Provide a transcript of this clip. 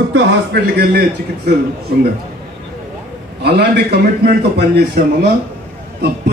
హాస్పిటల్కి వెళ్ళి చికిత్స పొందారు. అలాంటి కమిట్మెంట్తో పనిచేసామన్నా తప్ప.